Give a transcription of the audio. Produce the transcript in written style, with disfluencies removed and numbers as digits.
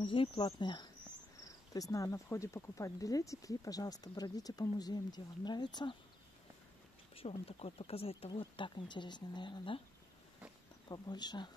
Музеи платные. То есть надо на входе покупать билетики и, пожалуйста, бродите по музеям, где вам нравится. Что вам такое показать-то? Вот так интереснее, наверное, да? Так побольше.